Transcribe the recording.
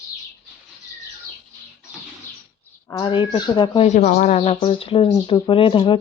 আর এই পাশে দেখো এই যে বাবা রান্না করেছিল দুপুরে, দেখো।